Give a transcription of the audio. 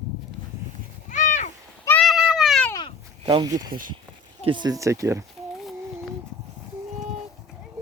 Tamam, git koş. Git, sizi çekiyorum.